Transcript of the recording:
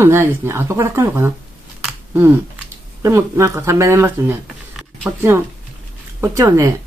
もないですね。後から来るのかな。うん。でもなんか食べれますね。こっちはね、